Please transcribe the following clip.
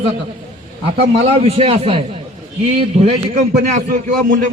जातात. आता मला विषय असा आहे की धुळ्याची कंपनी असो किंवा मुले.